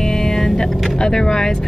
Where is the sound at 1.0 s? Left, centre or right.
Centre.